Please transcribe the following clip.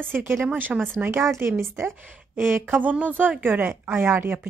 Sirkeleme aşamasına geldiğimizde kavanoza göre ayar yapacağız.